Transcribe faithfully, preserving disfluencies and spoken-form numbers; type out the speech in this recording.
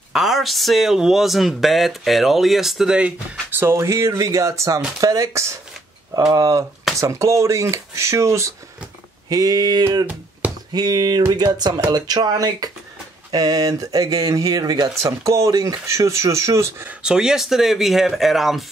Our sale wasn't bad at all yesterday. So here we got some FedEx, uh, some clothing, shoes. Here, here we got some electronic, and again here we got some clothing, shoes, shoes, shoes. So yesterday we have around